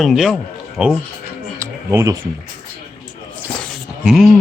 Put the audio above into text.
인데요. 어우, 너무 좋습니다.